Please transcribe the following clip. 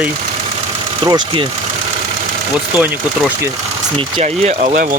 Трошки в отстойнику трошки сміття є, але воно.